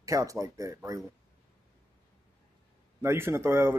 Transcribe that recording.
Couch like that, Braylon. Now you finna throw that over.